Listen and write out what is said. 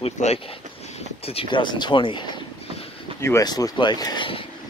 Looked like to 2020 US looked like.